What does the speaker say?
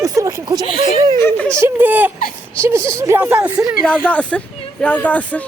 Isır bakayım, kocaman ısır. Şimdi sus, biraz daha ısır, biraz daha ısır. Biraz daha ısır.